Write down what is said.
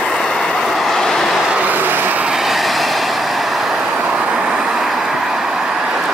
(no speech)